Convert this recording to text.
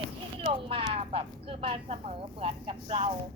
ที่ลงมาแบบคือมาเสมอเหมือนกับเรา